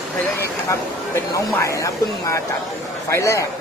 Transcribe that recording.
ไทยเอ็กนะครับ เป็นน้องใหม่นะครับเพิ่งมาจัดไฟต์แรก